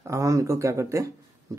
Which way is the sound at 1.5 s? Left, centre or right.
Right.